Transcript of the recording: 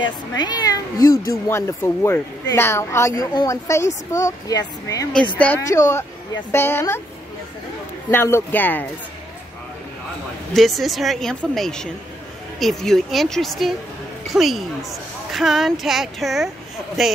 Yes, ma'am. You do wonderful work. Now, are you on Facebook? Yes, ma'am. Is that your banner? Yes, it is. Now, look, guys. This is her information. If you're interested, please contact her. They